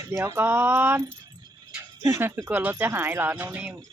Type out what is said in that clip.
เดี๋ยวก่อน กลัวรถจะหายเหรอ นุ่มนิ่ม